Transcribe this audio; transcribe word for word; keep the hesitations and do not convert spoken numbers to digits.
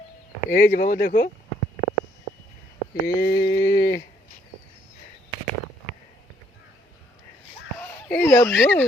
এই যে বাবা দেখো, এ এই যাবো।